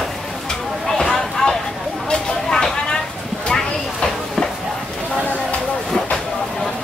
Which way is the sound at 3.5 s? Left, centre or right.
Centre.